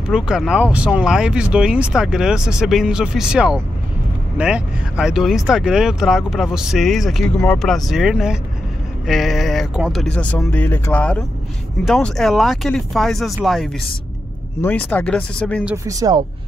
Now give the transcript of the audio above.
Pro canal são lives do Instagram CC Bendis Oficial, né? Aí do Instagram eu trago para vocês aqui com o maior prazer, né? Com autorização dele, é claro. Então é lá que ele faz as lives, no Instagram CC Bendis Oficial.